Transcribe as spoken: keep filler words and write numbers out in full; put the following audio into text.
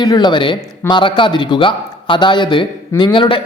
ുള്ളവരെ മറക്കാതിരിക്കുക. അതായത് നിങ്ങളുടെ.